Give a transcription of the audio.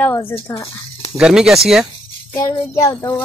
गर्मी कैसी है? गर्मी क्या बताऊँ।